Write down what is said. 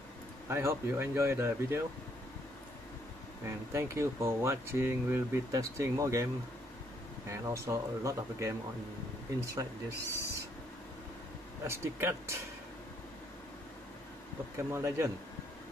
I hope you enjoy the video and thank you for watching. We'll be testing more game and also a lot of game on inside this SD card Pokemon Legend.